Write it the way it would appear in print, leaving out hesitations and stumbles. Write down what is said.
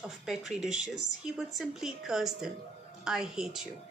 of Petri dishes, he would simply curse them. I hate you.